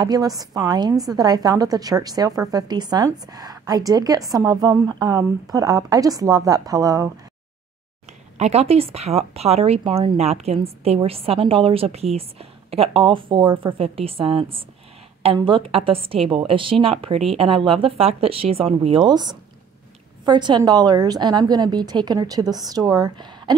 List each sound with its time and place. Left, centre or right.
0.0 s speech: centre
8.4 s speech: centre